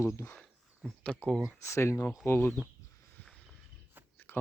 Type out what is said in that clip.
Такого сильного холоду. Така.